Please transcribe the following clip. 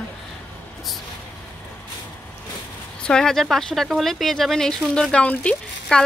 6500 টাকা হলে পেয়ে যাবেন এই সুন্দর গাউনটি।